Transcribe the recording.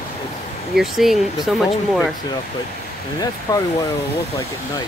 You're seeing so much more. Picks it up, and that's probably what it'll look like at night.